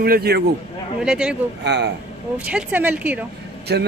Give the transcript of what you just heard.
ولاد يعقوب. ولاد يعقوب. وشحال الثمن الكيلو؟